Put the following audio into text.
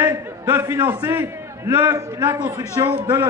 De financer la construction de